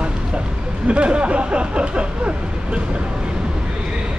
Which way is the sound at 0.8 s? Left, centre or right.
Right.